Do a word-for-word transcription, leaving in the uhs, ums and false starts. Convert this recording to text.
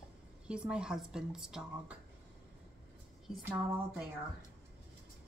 He's my husband's dog. He's not all there.